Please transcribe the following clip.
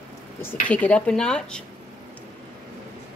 Just to kick it up a notch.